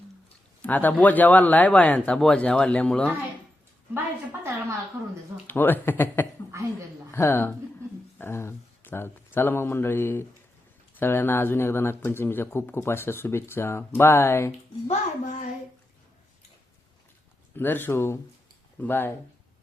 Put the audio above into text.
आता बोजा वाढलाय बायांचा, बोजा वाढल्यामुळं. बाहेरच्या पत्राला मला करून दे झोप. होय. अँगलला. हा हा, चालतं. चला मग मंडळी, सगळ्यांना अजून एकदा नागपंचमीच्या खूप खूप अशा शुभेच्छा. Bye. Bye bye. Darshu, bye.